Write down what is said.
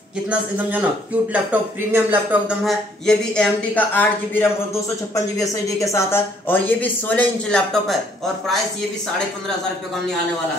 कितना एकदम जो ना cute laptop, premium laptop एकदम है। ये भी AMD का 8 GB RAM और 256 GB SSD के साथ है और ये भी 16 इंच लैपटॉप है और प्राइस ये भी 15,500 रुपये का आने वाला है।